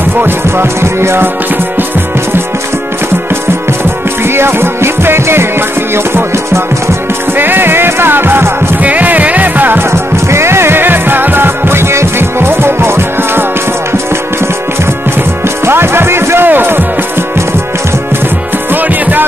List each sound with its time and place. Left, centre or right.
0.6 s music: right
4.2 s music: right
7.3 s music: right
8.8 s music: right
9.8 s music: right
15.6 s music: right
18.7 s music: right